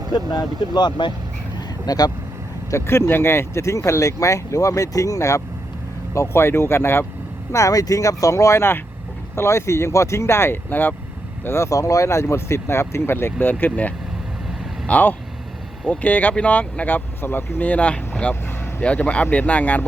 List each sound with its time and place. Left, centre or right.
0.1 s speech: left
1.5 s a sound: left
2.6 s speech: left
6.1 s speech: left
7.5 s speech: left
11.4 s speech: left; by 19.8 s centre